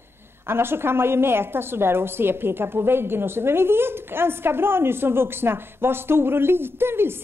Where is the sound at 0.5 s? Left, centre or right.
Right.